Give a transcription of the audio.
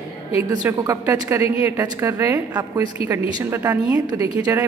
एक दूसरे को कब टच करेंगे, ये टच कर रहे हैं, आपको इसकी कंडीशन बतानी है। तो देखिए जरा।